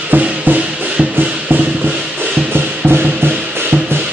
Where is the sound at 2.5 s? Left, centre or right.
Right.